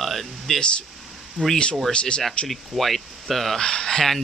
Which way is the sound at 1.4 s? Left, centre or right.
Left.